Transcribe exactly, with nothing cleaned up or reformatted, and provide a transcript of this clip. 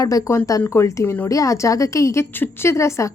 ಮಾಡಬೇಕು ಅಂತ ಅಂದ್ಕೊಳ್ತೀವಿ ನೋಡಿ, ಆ ಜಾಗಕ್ಕೆ ಹೀಗೆ ಚುಚ್ಚಿದ್ರೆ ಸಾಕು.